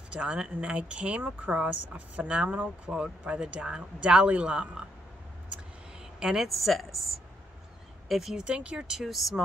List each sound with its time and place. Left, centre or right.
0.1 s speech: right
6.1 s speech: centre
8.5 s speech: right
9.0 s speech: centre